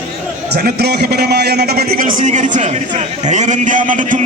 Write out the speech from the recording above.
ജനദ്രോഹപരമായ നടപടികൾ സ്വീകരിച്ച് air India നടത്തുന്ന.